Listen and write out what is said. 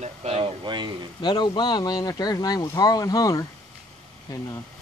Oh, man. That old blind man right there, his name was Harlan Hunter. And